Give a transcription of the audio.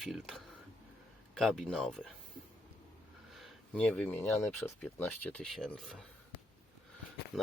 Filtr kabinowy. Niewymieniany przez 15 tysięcy.